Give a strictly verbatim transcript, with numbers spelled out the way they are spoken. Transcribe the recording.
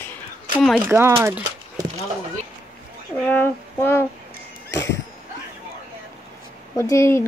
Oh my god. Well, well. What did he